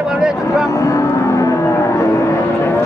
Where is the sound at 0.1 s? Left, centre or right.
Centre.